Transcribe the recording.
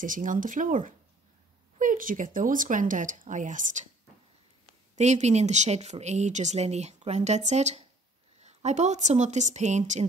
Sitting on the floor. "Where did you get those, Grandad?" I asked. "They've been in the shed for ages, Lenny," Grandad said. "I bought some of this paint in